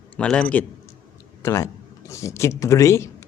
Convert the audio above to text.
มาเริ่มกิจกระกิจบริ